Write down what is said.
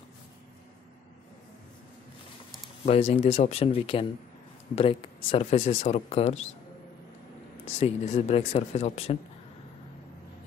By using this option we can break surfaces or curves. See, this is break surface option.